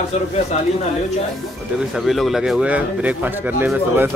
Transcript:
100 रुपया सालीना ले चाय। और देखो सभी लोग लगे हुए हैं ब्रेकफास्ट करने में सुबह।